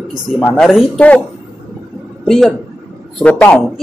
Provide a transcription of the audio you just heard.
की सीमा न रही। तो प्रिय श्रोताओं,